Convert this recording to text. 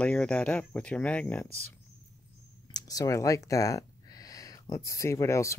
Layer that up with your magnets. So I like that. Let's see what else.